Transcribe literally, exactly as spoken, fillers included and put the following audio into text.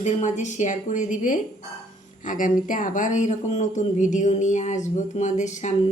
মাঝে শেয়ার করে দিবে। আগামীতে আবার এইরকম নতুন ভিডিও নিয়ে আসবো তোমাদের সামনে।